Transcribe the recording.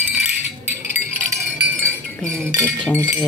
Birinci, ikinci.